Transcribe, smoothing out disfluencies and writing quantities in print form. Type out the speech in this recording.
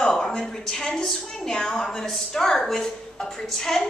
I'm going to pretend to swing now. I'm going to start with a pretend